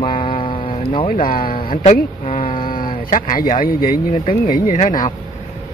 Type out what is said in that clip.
Mà nói là anh Tuấn sát hại vợ như vậy, nhưng anh Tuấn nghĩ như thế nào?